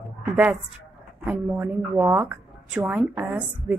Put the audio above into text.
Best and morning walk. Join us with.